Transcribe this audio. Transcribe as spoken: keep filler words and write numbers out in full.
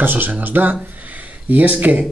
Caso se nos da, y es que.